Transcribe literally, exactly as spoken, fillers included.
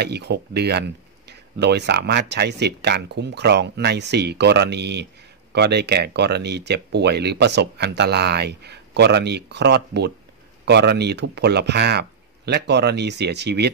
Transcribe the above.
อีกหกเดือน โดยสามารถใช้สิทธิการคุ้มครองในสี่กรณี ก็ได้แก่กรณีเจ็บป่วยหรือประสบอันตราย กรณีคลอดบุตร กรณีทุพพลภาพ และกรณีเสียชีวิต